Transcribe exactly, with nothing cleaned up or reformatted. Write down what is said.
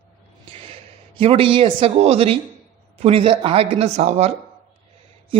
இவருடைய சகோதரி புனித ஆக்னஸ் ஆவார்.